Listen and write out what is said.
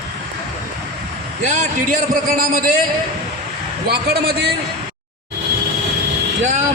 या TDR प्रकरणामध्ये वाकडमधील या.